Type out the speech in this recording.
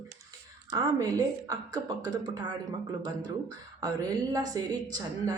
ಆಮೇಲೆ ಅಕ್ಕಪಕ್ಕದ ಪುಟಾಣಿ ಮಕ್ಕಳು ಬಂದರು. ಅವರೆಲ್ಲ ಸೇರಿ ಚೆನ್ನಾಗಿ.